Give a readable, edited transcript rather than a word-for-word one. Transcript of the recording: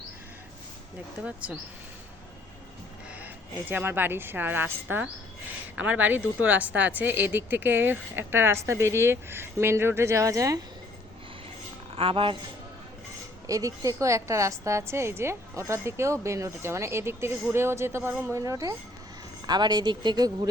দেখতে পাচ্ছ? এই যে আমার বাড়ির রাস্তা। আমার বাড়ি দুটো রাস্তা আছে, এদিক থেকে একটা রাস্তা বেরিয়ে মেন রোডে যাওয়া যায়, আবার এদিক থেকেও একটা রাস্তা আছে, এই যে ওটার দিকেও মেন রোডে যাওয়া, মানে এদিক থেকে ঘুরেও যেতে পারবো মেন রোডে, আবার এদিক থেকে ঘুরে।